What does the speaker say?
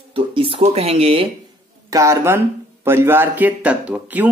तो इसको कहेंगे कार्बन परिवार के तत्व। क्यों?